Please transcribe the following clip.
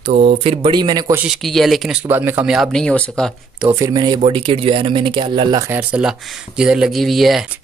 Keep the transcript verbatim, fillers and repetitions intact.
तो फिर बड़ी मैंने कोशिश की है, लेकिन उसके बाद मैं कामयाब नहीं हो सका। तो फिर मैंने ये बॉडी किट जो है ना, मैंने कहा अल्लाह अल्लाह खैर सल्ला जिधर लगी हुई है।